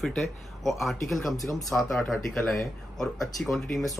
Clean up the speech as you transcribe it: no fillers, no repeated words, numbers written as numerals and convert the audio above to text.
Fit है और article कम से कम 7-8 आर्टिकल आए हैं और अच्छी क्वांटिटी में।